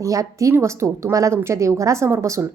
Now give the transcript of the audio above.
ह्या तीन वस्तू तुम्हाला तुमच्या देवघरासमोर बसून.